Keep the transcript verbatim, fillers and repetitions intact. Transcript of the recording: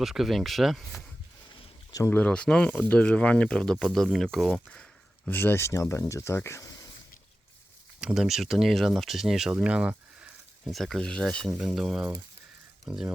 Troszkę większe. Ciągle rosną. Dojrzewanie prawdopodobnie około września będzie, tak? Wydaje mi się, że to nie jest żadna wcześniejsza odmiana, więc jakoś wrzesień będą miał, będzie miał.